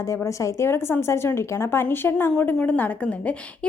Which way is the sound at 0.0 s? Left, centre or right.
Left.